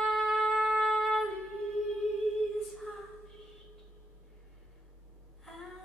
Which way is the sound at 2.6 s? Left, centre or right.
Centre.